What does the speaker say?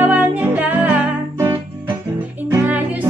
Nila. Inayos.